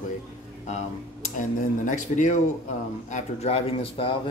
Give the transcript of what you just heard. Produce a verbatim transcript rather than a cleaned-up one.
Um, and then the next video, um, after driving this valve